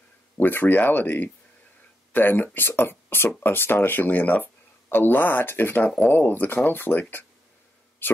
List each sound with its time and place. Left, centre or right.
0.4 s speech: left